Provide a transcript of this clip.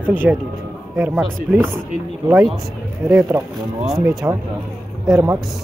في الجديد Air Max Plus Light Retro، سميتها Air Max.